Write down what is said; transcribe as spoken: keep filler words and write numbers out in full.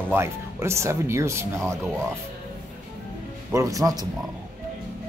Life. What if seven years from now I go off? What if it's not tomorrow?